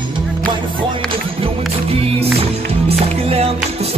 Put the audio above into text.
Meine Freunde die Blumen zu gießen. Ich hab gelernt, dass